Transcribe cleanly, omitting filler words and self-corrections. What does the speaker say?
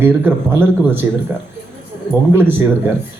இருக்கிற பலருக்கும் அதை செய்திருக்கார், உங்களுக்கு செய்திருக்கார்.